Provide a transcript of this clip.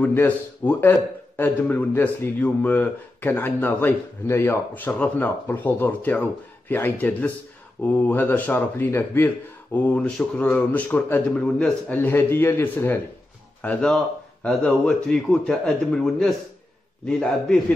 الوناس واب آدم الوناس اللي اليوم كان عندنا ضيف هنايا وشرفنا بالحضور تاعو في عين تادلس، وهذا شرف لينا كبير. ونشكر آدم الوناس على الهدية اللي رسلها لي. هذا هو التريكو تاع آدم الوناس اللي يلعب به في.